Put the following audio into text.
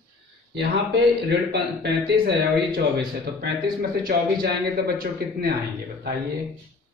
यहाँ पे ऋण 35 है और ये 24 है, तो 35 में से 24 जाएंगे तो बच्चों कितने आएंगे बताइए?